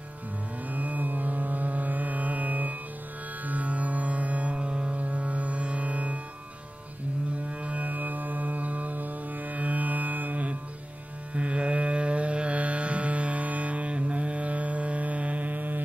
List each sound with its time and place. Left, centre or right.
0.7 s music: right
7.4 s music: right
11.3 s carnatic music: right